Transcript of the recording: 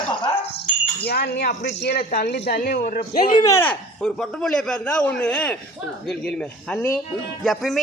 ஏன் நீ அப்படி கீழே தள்ளி தள்ளி விடுற? எண்ணி மேல ஒரு பொட்டை புள்ளைய பிறந்தா ஒண்ணு கேளு கேளு மேல. அண்ணி எப்பயுமே.